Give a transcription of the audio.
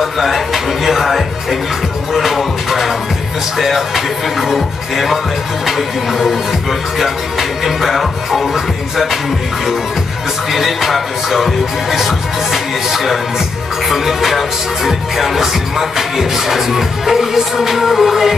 Like when you're high and you throw it all around. Different style, different move. Damn, I like the way you move. Girl, you got me thinking about all the things I do to you. Let's get it poppin', shorty. We can switch positions. From the couch to the counters in my kitchen. Baby, you're so new.